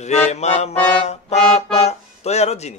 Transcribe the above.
Re, ma, ma, pa, pa, toi aro jini.